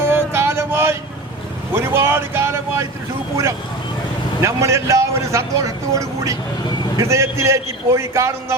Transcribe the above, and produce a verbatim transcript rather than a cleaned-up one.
കാലമായി, ഒരുപാട് കാലമായി തൃശ്ശൂർ പൂരം നമ്മളെല്ലാവരും സന്തോഷത്തോടു കൂടി ഹൃദയത്തിലേക്ക് പോയി കാണുന്ന.